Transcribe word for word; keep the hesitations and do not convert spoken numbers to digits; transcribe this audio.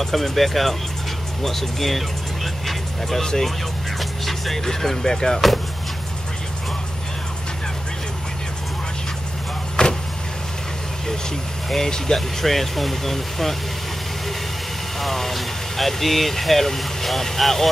Coming back out once again. Like I say, it's coming back out. Yeah, she and she got the transformers on the front. Um, I did have them. Um, I ordered.